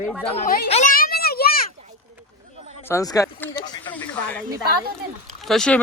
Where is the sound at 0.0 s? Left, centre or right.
Centre.